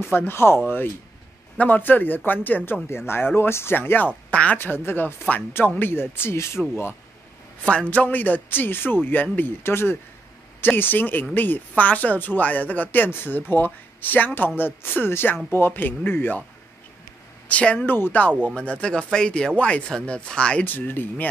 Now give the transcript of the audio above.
分厚而已。那么这里的关键重点来了，如果想要达成这个反重力的技术哦，反重力的技术原理就是将地心引力发射出来的这个电磁波相同的次相波频率哦，嵌入到我们的这个飞碟外层的材质里面。